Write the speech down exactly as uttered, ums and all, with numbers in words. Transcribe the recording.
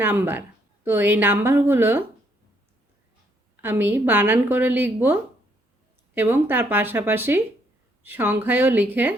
Number. তো এই নাম্বারগুলো আমি বানান করে লিখব এবং তার পাশাপাশি সংখ্যায়ও লিখে।